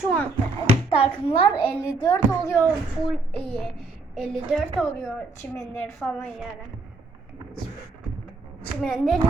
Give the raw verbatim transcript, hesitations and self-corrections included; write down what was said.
Şu an takımlar elli dört oluyor, full iyi. elli dört oluyor çimenler falan yani. Çimenler.